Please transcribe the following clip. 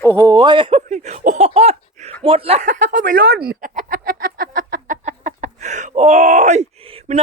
โอ้โห โอ้โห หมดแล้วไปรุ่น โอ้ยไม่